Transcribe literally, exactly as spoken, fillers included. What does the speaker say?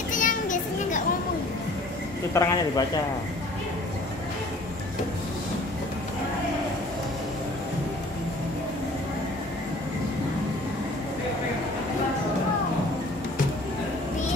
Itu yang biasanya nggak ngomong. Itu terangannya dibaca.